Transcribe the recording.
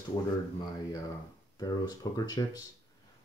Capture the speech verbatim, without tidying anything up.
Ordered my uh, Pharos poker chips.